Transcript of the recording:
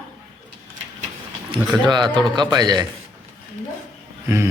નકર જો આ થોડું કપાઈ જાય.